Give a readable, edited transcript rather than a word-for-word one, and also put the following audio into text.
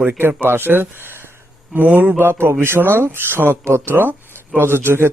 পরীক্ষার পাশের মূল বা প্রভিশনাল সনদপত্র প্রযোজ্য।